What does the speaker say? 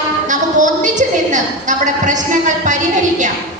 നമുക്ക് ഒന്നിച്ചു നിന്ന് നമ്മുടെ പ്രശ്നങ്ങൾ പരിഹരിക്കാം.